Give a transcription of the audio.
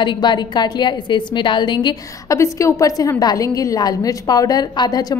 बारीक बारीक काट लिया, इसे इसमें डाल देंगे। अब इसके ऊपर से हम डालेंगे लाल मिर्च पाउडर आधा चम्मच।